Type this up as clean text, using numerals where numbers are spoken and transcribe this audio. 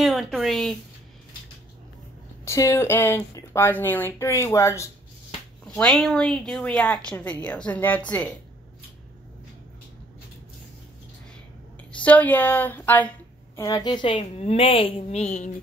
2 and 3, 2 and Rising Alien 3, where I just plainly do reaction videos, and that's it. So yeah, I did say may mean.